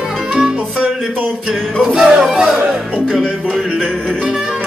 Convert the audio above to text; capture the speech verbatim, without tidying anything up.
Au feu les pompiers, au feu, au feu, mon cœur est brûlé.